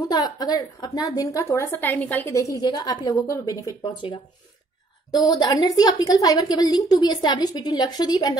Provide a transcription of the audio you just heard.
तो अगर अपना दिन का थोड़ा सा टाइम निकाल के देख लीजिएगा, आप लोगों को बेनिफिट पहुंचेगा। तो the undersea optical fibre cable link to be establish between Lakshadweep and